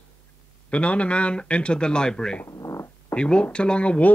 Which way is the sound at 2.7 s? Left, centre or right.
Left.